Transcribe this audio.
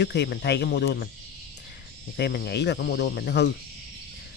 Trước khi mình thay cái module mình, khi mình nghĩ là cái module mình nó hư.